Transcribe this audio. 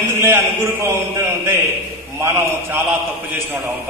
ఎందుకులే అని ఊరుకో ఉంటే మనం చాలా తప్పు చేసిన వాడు అవుతాం.